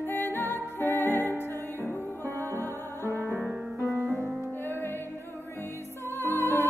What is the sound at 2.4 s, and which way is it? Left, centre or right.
Music, right.